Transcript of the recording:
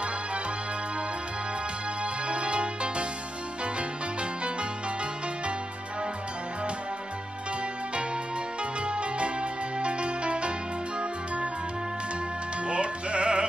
Որտեղ։